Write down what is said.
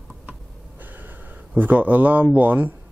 We've got alarm 1.